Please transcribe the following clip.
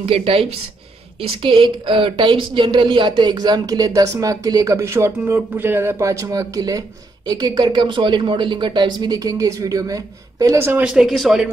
के टाइप्स। इसके एक टाइप्स जनरली आते हैं एग्जाम के लिए 10 मार्क के लिए, कभी शॉर्ट नोट पूछा जाता है 5 मार्क के लिए। एक एक करके हम सॉलिड मॉडलिंग का टाइप्स भी देखेंगे इस वीडियो में। पहले समझते हैं कि सॉलिड।